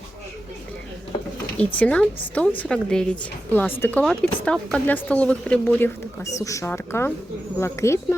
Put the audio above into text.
І ціна 149. Пластикова підставка для столових приборів, така сушарка, блакитна.